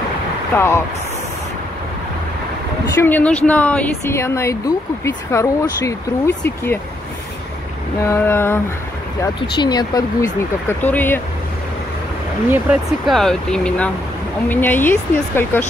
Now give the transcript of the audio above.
Так. Еще мне нужно, если я найду, купить хорошие трусики от учения от подгузников, которые не протекают именно. У меня есть несколько.